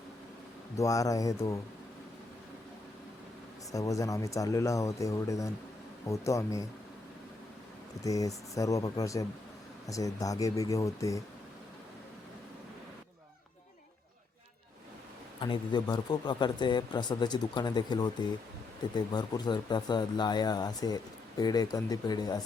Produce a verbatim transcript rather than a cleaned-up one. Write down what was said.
द्वार आहे तो. सर्वजण आम्ही चाललेलो आहोत, एवढे जण होतो आम्ही. तिथे सर्व प्रकारचे असे धागे बिगे होते. आणि तिथे भरपूर प्रकारचे प्रसादाची दुकाने देखील होते. तिथे भरपूर सारे प्रसाद, लाया, असे पेढे, कंदी पेढे असे.